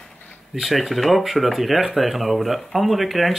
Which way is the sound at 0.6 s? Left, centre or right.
Centre.